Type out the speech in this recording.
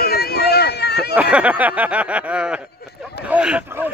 Op de grond, op de grond.